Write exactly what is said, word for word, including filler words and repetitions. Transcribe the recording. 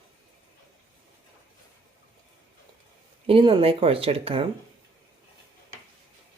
ഇനി നന്നായി കുഴച്ചെടുക്കാം.